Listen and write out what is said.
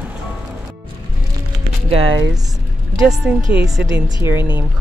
Guys, just in case you didn't hear a name.